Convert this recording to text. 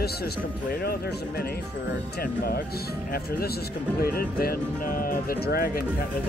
This is complete. Oh, there's a mini for $10. After this is completed, then the dragon,